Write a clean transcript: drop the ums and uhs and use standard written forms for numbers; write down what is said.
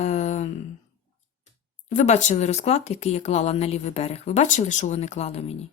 Ви бачили розклад, який я клала на лівий берег? Ви бачили, що вони клали мені?